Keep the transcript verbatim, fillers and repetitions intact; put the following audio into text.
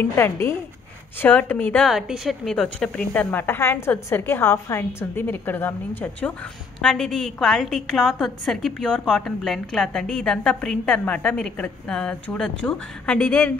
Print అండి. Shirt మీద, T shirt మీద వచ్చిన ప్రింట్ అనమాట. హ్యాండ్స్ వచ్చేసరికి హాఫ్ హ్యాండ్స్ ఉంది, మీరు ఇక్కడ గమనించవచ్చు. అండ్ ఇది క్వాలిటీ క్లాత్ వచ్చేసరికి pure cotton blend cloth అండి. ఇదంతా ప్రింట్ అనమాట, మీరు ఇక్కడ చూడొచ్చు. అండ్ ఇదే.